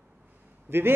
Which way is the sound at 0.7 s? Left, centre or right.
Right.